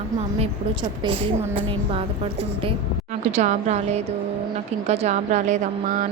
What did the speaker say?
మా అమ్మ ఎప్పుడూ చెప్పేది, మొన్న నేను బాధపడుతుంటే నాకు జాబ్ రాలేదు, నాకు ఇంకా జాబ్ రాలేదమ్మా.